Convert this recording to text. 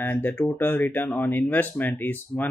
And the total return on investment is